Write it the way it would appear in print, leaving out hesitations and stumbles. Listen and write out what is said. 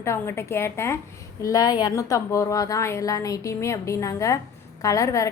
அவங்ககிட்ட கேட்டேன். இல்லை, 250 ரூபா தான் எல்லா நைட்டியுமே அப்படின்னாங்க. கலர் வேறு.